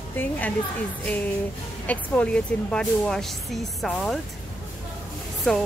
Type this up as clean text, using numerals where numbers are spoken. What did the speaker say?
Thing, and this is a exfoliating body wash, sea salt. So.